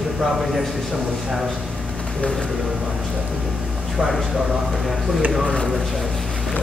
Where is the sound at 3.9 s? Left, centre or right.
Centre.